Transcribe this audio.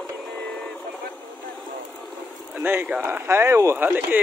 नहीं का है वो है, लेकिन।